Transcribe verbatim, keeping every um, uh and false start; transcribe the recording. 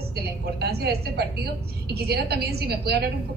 De la importancia de este partido, y quisiera también si me puede hablar un poco.